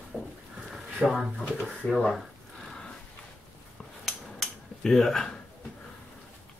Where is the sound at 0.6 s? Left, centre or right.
Centre.